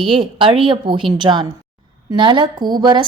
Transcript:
அழியப் போகின்றான். நளகூபர.